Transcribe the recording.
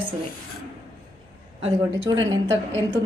వస్తుంది. అదిగోండి చూడండి ఎంత ఎంత.